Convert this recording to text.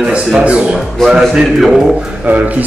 C'est des bureaux. Voilà, des bureaux qui